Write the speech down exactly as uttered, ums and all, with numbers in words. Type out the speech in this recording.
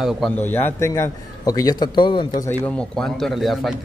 Cuando ya tengan, o que ya está todo, entonces ahí vemos cuánto en realidad falta.